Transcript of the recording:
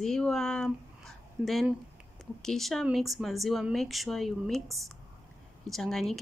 Maziwa, then ukisha mix maziwa, make sure you mix ichanganyike.